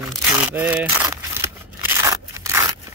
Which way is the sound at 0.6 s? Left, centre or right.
Centre.